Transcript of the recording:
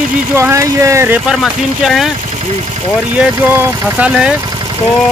जी जो है ये रेपर मशीन के हैं और ये जो फसल है तो।